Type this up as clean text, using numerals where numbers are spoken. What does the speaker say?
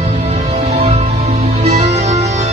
(no speech)